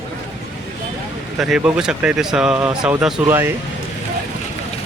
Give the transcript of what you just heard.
तर हे बघू शकता, इथे सौदा सुरू आहे.